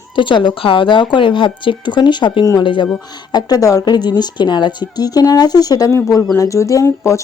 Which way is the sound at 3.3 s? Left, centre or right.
Left.